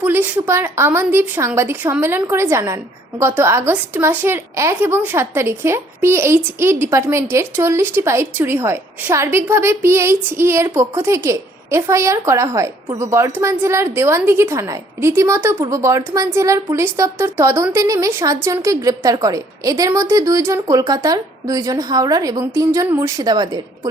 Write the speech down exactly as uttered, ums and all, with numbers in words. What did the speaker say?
Police super Amandeep সাংবাদিক সম্মেলন করে জানান, গত আগস্ট মাসের এক এবং সাত তারিখে পিএইচই ডিপার্টমেন্টের চল্লিশটি পাইপ চুরি হয়। সার্বিকভাবে পিএইচই এর পক্ষ থেকে এফআইআর করা হয় পূর্ব বর্ধমান জেলার দেওয়ানদিঘি থানায়। রীতিমতো পূর্ব বর্ধমান জেলার পুলিশ দপ্তর তদন্তে নেমে সাতজনকে গ্রেপ্তার করে। এদের মধ্যে দুইজন কলকাতার, দুইজন হাওড়ার এবং তিনজন মুর্শিদাবাদের।